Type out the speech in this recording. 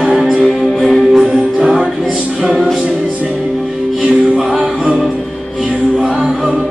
When the darkness closes in, you are hope, you are hope.